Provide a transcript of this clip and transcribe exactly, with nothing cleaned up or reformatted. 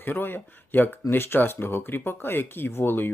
Героя як нещасного кріпака, який волею.